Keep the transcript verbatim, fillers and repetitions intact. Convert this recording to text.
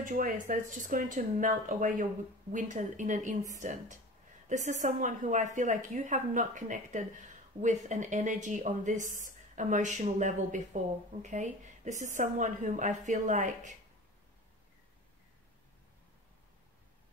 Joyous that it's just going to melt away your winter in an instant. This is someone who I feel like you have not connected with an energy on this emotional level before, okay? This is someone whom I feel like